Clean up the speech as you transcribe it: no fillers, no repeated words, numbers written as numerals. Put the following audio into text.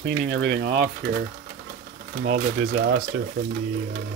Cleaning everything off here from all the disaster from the